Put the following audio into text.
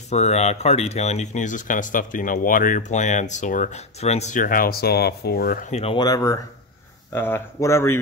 For car detailing, you can use this kind of stuff to, you know, water your plants or to rinse your house off, or, you know, whatever you